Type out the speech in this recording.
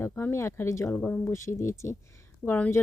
দেখো আমি এক হাঁড়ি জল গরম বসিয়ে দিয়েছি। গরম জল।